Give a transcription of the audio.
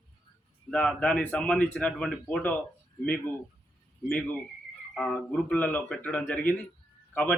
దానికి సంబంధించినటువంటి ఫోటో మీకు గ్రూపులలో పెట్టడం జరిగింది. కాబట్టి.